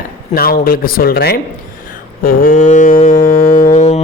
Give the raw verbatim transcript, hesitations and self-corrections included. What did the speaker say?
நான் உங்களுக்கு சொல்கிறேன். ஓம்.